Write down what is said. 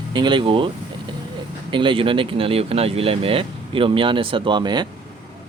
အင်္ဂလိပ်ကိုအင်္ဂလိပ် United Kingdom လေးကိုခဏရွေးလိုက်မယ်ပြီးတော့မြားနဲ့ဆက်သွားမယ်။